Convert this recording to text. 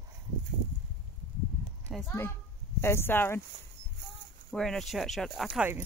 There's me. There's Saren. We're in a churchyard. I can't even